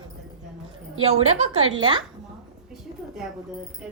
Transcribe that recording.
एवढ्या पकडल्या? पिशवीत होते अगोदर.